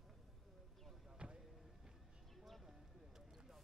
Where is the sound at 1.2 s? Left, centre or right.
Right.